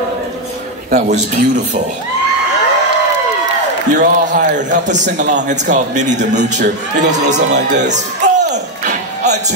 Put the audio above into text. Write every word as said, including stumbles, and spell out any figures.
That was beautiful. You're all hired. Help us sing along. It's called Minnie the Moocher. It goes a little something like this. Uh, a two.